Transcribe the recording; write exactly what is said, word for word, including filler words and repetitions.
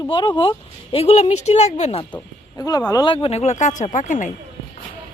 বড় হোক, এগুলো মিষ্টি লাগবে না তো, এগুলো ভালো লাগবে না, এগুলো কাঁচা পাকে নাই।